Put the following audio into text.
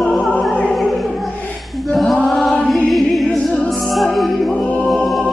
Dahil sa'yo.